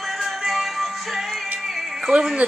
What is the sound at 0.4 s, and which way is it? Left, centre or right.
Music, centre.